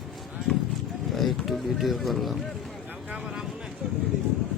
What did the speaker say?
তাই একটু ভিডিও করলাম।